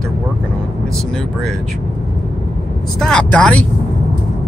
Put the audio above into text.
They're working on. It's a new bridge. Stop, Dottie!